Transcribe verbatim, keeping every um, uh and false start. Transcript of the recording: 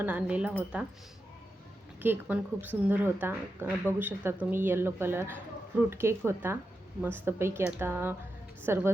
आणलेला होता. केक पण खूप सुंदर होता. बघू शकता तुम्ही, yellow colour fruit cake होता मस्तपैकी. आता सर्व.